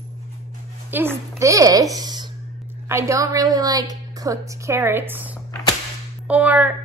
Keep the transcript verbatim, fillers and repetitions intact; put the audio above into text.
Is this, I don't really like cooked carrots, or